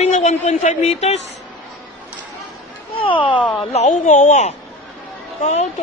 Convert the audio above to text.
Nga 1.5 meters. Ah, 扭我啊！搞。